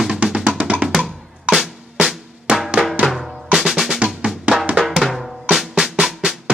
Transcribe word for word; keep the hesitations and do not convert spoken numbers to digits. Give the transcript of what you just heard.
(no speech)